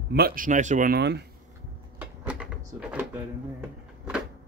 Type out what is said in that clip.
Much nicer one on. So put that in there.